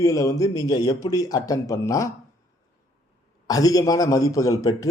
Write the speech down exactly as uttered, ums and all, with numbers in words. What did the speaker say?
வந்து நீங்கள் எப்படி அட்டன் பண்ணால் அதிகமான மதிப்புகள் பெற்று.